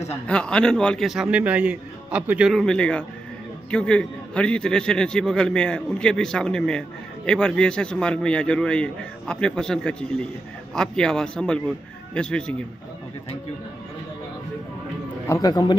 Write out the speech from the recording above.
हाँ, आनंद मॉल के सामने में आइए, आपको ज़रूर मिलेगा, क्योंकि हरजीत रेसिडेंसी बगल में है, उनके भी सामने में है। एक बार BSS मार्ग में यहाँ ज़रूर आइए, अपने पसंद का चीज़ लीजिए। आपकी आवाज़ Sambalpur, Jasvir Singh. Okay, thank you. आपका कंपनी।